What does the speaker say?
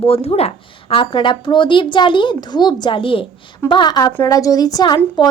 বন্ধুরা, আপনারা প্রদীপ জ্বালিয়ে, ধূপ জ্বালিয়ে বা আপনারা যদি চান।